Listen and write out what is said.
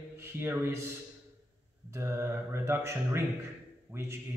Here is the reduction ring, which